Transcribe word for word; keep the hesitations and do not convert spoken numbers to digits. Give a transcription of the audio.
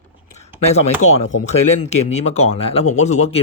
ในสมัยก่อนอ่ะผมเคยเล่นเกมนี้มาก่อนแล้ว แล้วผมก็รู้สึกว่าเกม